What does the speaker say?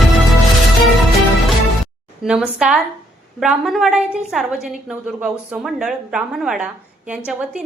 नमस्कार. ब्राह्मणवाडा येथील सार्वजनिक नवदुर्गा उत्सव मंडळ ब्राह्मणवाडा यांच्या वतीने.